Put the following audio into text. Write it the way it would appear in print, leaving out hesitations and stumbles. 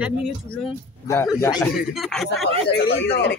Ya medio chulón. Ya, ya.